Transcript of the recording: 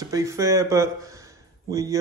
To be fair, but we